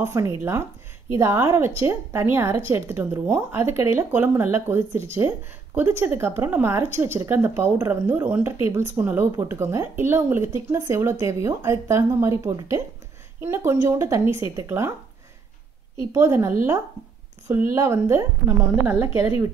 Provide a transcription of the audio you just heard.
Of பண்ணிடலாம். இதை ஆற வச்சு தனியாக அரைச்சி எடுத்துகிட்டு வந்துடுவோம். அதுக்கடையில் குழம்பு நல்லா கொதிச்சிருச்சு. கொதிச்சதுக்கப்புறம் நம்ம அரைச்சி வச்சுருக்க அந்த பவுடரை வந்து ஒரு 1.5 டேபிள் ஸ்பூன் அளவு போட்டுக்கோங்க. இல்லை உங்களுக்கு திக்னஸ் எவ்வளோ தேவையோ அதுக்கு தகுந்த மாதிரி போட்டுட்டு இன்னும் கொஞ்சோண்டு தண்ணி சேர்த்துக்கலாம். இப்போது அதை நல்லா ஃபுல்லாக வந்து நம்ம வந்து நல்லா கிளறி விட்டு.